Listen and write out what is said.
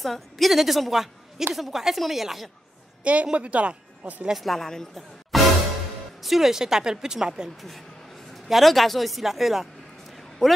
Il te donne 200 pourquoi? Il 200 pourquoi? Est-ce que moi, il y a l'argent? Et moi, plutôt là, on se laisse là, là, en même temps. Sur le je t'appelle plus, tu m'appelles plus. Il y a d'autres garçons ici, là, eux là. Au lieu